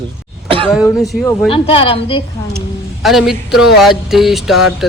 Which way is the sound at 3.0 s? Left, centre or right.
Centre.